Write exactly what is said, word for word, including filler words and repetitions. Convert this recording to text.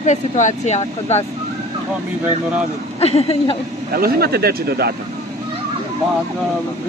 Kakva je situacija kod vas? Pa mi vredno radimo. Jel uzimate dečji dodatak? Pa da,